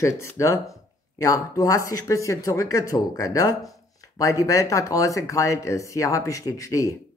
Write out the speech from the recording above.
Schützt, ne? Ja, du hast dich ein bisschen zurückgezogen, ne? Weil die Welt da draußen kalt ist. Hier habe ich den Schnee.